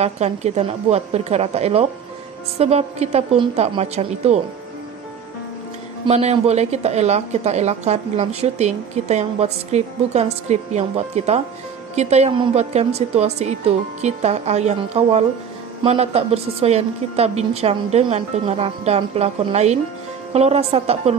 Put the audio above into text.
Takkan kita nak buat perkara tak elok, sebab kita pun tak macam itu. Mana yang boleh kita elak, kita elakkan dalam syuting. Kita yang buat skrip, bukan skrip yang buat kita. Kita yang membuatkan situasi itu, kita yang kawal. Mana tak bersesuaian kita bincang dengan pengarah dan pelakon lain. Kalau rasa tak perlu.